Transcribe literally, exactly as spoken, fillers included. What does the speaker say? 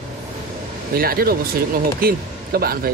Mình lại tiếp tục sử dụng đồng hồ kim. Các bạn phải.